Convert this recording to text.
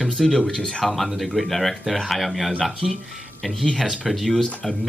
Studio, which is helmed under the great director Hayao Miyazaki, and he has produced